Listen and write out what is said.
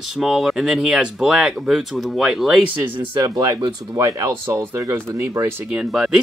smaller. And then he has black boots with white laces instead of black boots with white outsoles. There goes the knee brace again. But these